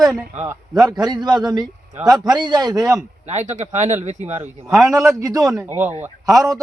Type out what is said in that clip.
ને જર ખરીદવા જમી તાર ફરી જાય છે એમ. ના, તો કે ફાઇનલ વેચી મારવી છે. ફાઇનલ જ કીધું ને. હોવે હોવે. હારો.